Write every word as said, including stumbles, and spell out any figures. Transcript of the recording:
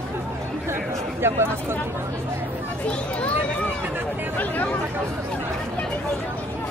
Ya podemos continuar.